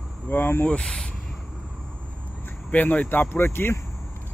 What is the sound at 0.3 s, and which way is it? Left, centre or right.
Speech, left.